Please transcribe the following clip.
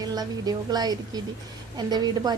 ഉള്ള വീഡിയോകളായിരിക്കും ഇനി. എന്റെ വീട്.